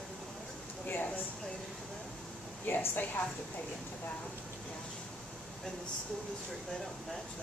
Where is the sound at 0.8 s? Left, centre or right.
Left.